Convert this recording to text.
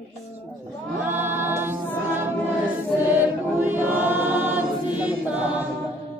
Mwen se pou yon ti tan.